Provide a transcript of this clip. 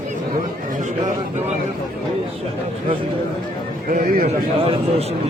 Evet, başkanım. Ne var ne yok? Nasıl gidiyor? He, iyi yapıyorsun. Hayırlı olsun.